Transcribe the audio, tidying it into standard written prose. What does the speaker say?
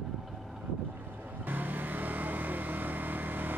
(no speech)